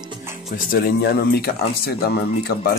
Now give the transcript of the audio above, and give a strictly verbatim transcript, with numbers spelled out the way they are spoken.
Questo è Legnano, mica Amsterdam, mica Bar.